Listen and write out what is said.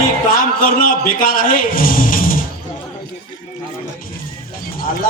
काम करणं बेकार आहे.